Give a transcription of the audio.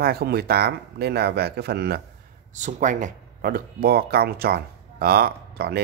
2018 nên là về cái phần xung quanh này nó được bo cong tròn. Đó, tròn lên.